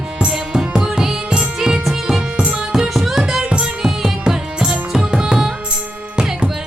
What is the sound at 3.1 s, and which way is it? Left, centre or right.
Music, centre.